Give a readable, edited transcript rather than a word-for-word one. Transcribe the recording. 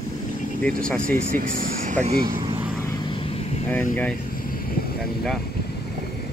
Dito sa C6 Taguig. Ayan guys. Ganda.